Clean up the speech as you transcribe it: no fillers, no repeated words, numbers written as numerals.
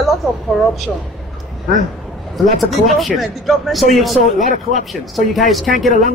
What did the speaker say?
A lot of corruption. Huh? Lots of corruption. The government So a lot of corruption. So you guys can't get along.